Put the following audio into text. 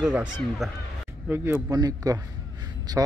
것 같습니다. 여기 보니까.